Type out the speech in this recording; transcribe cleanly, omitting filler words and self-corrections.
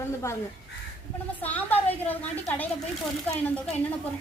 வந்து பாருங்க. இப்போ நம்ம சாம்பார் வைக்கிறதுக்காண்டி கடையில் போய் பொருட்கள் வாங்கிட்டு வந்திருக்கோம். என்னென்ன பொருட்கள்?